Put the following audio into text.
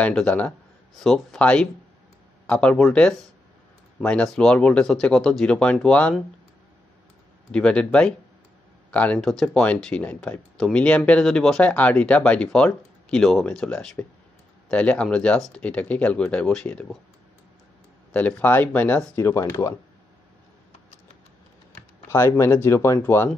কারেন্টও জানা। So 5 upper voltage minus lower voltage হচ্ছে কত? 0.1 divided by current হচ্ছে 0.395। তো মিলি অ্যাম্পিয়ারে যদি বসায়, আরডিটা by default kilo ওহমে চলে আসবে। তাহলে আমরা জাস্ট এটাকে ক্যালকুলেটারে বসিয়ে দেবো। তাহলে 5 minus 0.1, 5 minus 0.1।